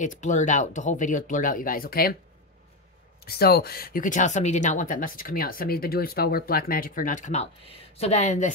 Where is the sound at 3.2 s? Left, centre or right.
Left.